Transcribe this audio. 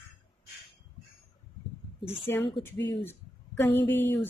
जिससे हम कुछ भी यूज, कहीं भी यूज।